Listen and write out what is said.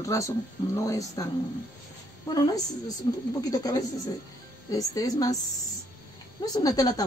Raso no es tan, bueno, no es un poquito que a veces es más, no es una tela tan